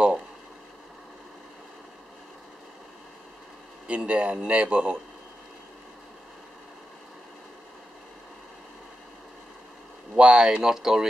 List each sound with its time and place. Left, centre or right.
3.8 s speech: right
10.1 s speech: centre